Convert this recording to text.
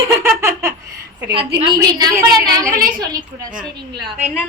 சரி. அது நீங்க நம்மளே சொல்லிக்கூடாது, சரிங்களா? இப்ப என்ன?